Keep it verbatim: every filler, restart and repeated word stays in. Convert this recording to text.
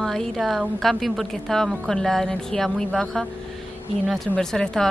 A ir a un camping porque estábamos con la energía muy baja y nuestro inversor estaba